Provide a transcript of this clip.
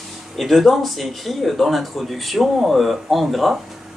Et dedans, c'est écrit dans l'introduction, en gras,